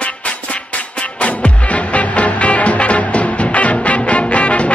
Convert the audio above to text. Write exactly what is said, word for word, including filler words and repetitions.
(no speech)